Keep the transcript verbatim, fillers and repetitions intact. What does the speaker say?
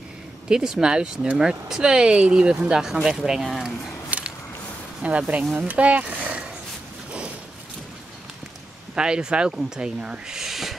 Dit is muis nummer twee die we vandaag gaan wegbrengen. En waar brengen we hem weg? Bij de vuilcontainers.